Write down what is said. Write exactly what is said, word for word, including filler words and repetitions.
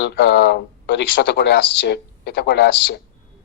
রিক্সাতে করে আসছে, এতে করে আসছে।